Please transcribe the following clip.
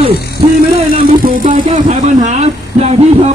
ที่ไม่ได้นำไปสู่การแก้ไขปัญหาอย่างที่ชาว